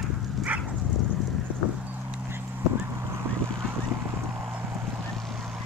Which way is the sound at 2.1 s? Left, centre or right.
Right.